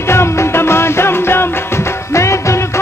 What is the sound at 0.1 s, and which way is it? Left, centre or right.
Music, left.